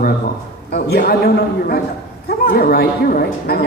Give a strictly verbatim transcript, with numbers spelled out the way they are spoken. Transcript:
Rebloff. Oh, yeah, I no, no, you're right. Come on. You're right, you're right. I'm